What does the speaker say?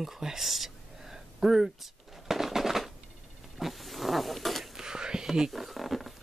Quest. Groot. Pretty cool.